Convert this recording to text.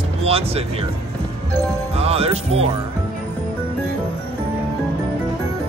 Once in here. Oh, there's four.